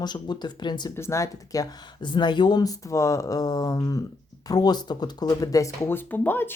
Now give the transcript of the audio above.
Може бути, в принципі, знаєте, таке знайомство, просто от коли ви десь когось побачите.